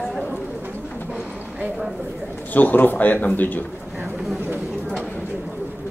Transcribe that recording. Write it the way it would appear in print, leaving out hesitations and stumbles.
Zukhruf ayat 67.